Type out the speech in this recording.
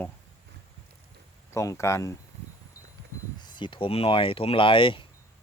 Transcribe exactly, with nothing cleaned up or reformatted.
ต้องการ สิถมหน่อยถมหลาย